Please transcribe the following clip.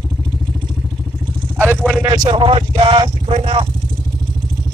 I just went in there so hard, you guys, to clean out.